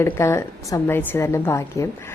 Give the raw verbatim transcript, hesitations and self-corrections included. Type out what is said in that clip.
എടുക്കാൻ സമ്മതിച്ചത് തന്നെ ഭാഗ്യം.